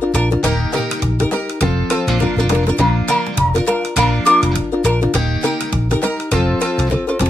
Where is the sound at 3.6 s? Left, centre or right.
Left.